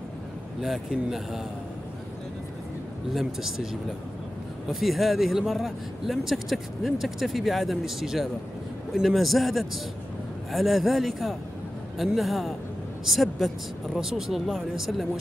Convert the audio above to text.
لكنها لم تستجب له. وفي هذه المرة لم تكتفي بعدم الاستجابة، وإنما زادت على ذلك أنها سبت الرسول صلى الله عليه وسلم.